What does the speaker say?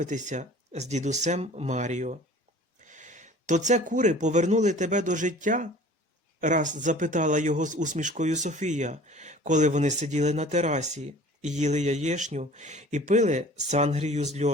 З дідусем Маріо. То це кури повернули тебе до життя? Раз запитала його з усмішкою Софія, коли вони сиділи на терасі, їли яєшню і пили сангрію з льодом.